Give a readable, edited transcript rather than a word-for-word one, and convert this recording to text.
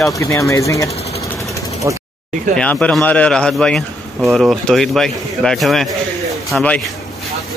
आप कितनी अमेजिंग है। और यहाँ पर हमारे राहत भाई हैं और वो तोहिद भाई बैठे हुए हैं। हाँ भाई।